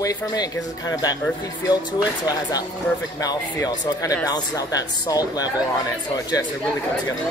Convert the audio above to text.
Away from it, it gives it kind of that earthy feel to it, so it has that perfect mouth feel. So it kind of balances out that salt level on it, so it really comes together.